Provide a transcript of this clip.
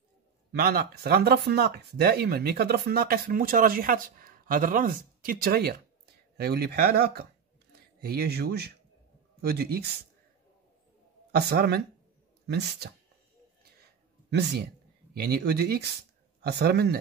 مع ناقص، غنضرب في الناقص. دائما ملي كنضرب في الناقص في المتراجحات هذا الرمز تيتغير، غيولي بحال هكا، هي جوج E de x أصغر من 6. مزيان، يعني E de x أصغر من.